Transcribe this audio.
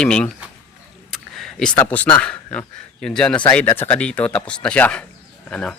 Trimming is tapos na, no? Yun dyan na side at saka dito tapos na siya. Ano?